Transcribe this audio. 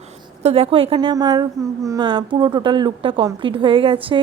তো দেখো এখানে আমার পুরো টোটাল লুকটা কমপ্লিট হয়ে গেছে।